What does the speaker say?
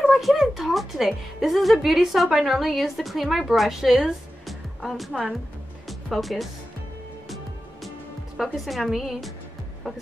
I can't even talk today. This is the beauty soap I normally use to clean my brushes. Come on, focus. It's focusing on me. Focus.